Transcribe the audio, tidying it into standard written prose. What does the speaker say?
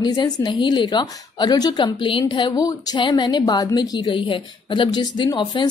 Cognizance नहीं लेगा अगर जो कंप्लेंट है वो 6 महीने बाद में की गई है, मतलब जिस दिन ऑफेंस।